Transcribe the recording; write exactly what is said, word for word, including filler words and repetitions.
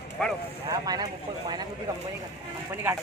पाडो. हा, मायना कंपनी कंपनी.